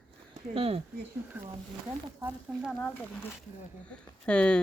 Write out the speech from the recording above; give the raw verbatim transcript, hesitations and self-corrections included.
Şey, Hı. Yeşil soğan diyor. Ben de sarısından al dedim, beş kilo dedim. He.